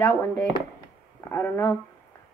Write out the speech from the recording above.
Out one day. I don't know.